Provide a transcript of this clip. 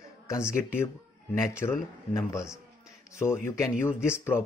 consecutive natural numbers. So you can use this property.